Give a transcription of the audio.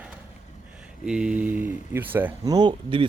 І все. Ну, дивіться.